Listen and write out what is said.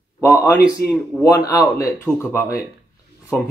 But I only seen one outlet talk about it from.